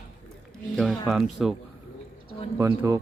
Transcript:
จงมีความสุข พ้นทุกข์